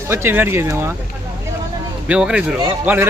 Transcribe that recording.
వచ్చే అడిగేది మేము ఒకరిద్దరు వాళ్ళు.